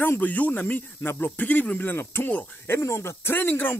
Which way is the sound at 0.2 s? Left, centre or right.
Left.